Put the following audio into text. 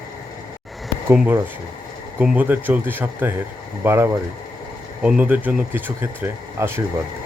কুম্ভ রাশি। কুম্ভদের চলতি সপ্তাহের বাড়াবাড়ি অন্যদের জন্য কিছু ক্ষেত্রে আশীর্বাদ।